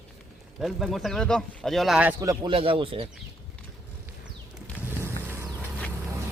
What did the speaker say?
Lalitbhai, motorcycle તો હજી ઓલા હાઈસ્કૂલે પુલે જવું છે.